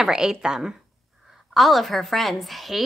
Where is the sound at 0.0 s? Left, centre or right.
Centre.